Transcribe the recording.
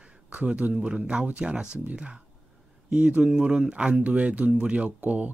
그 눈물은 나오지 않았습니다. 이 눈물은 안도의 눈물이었고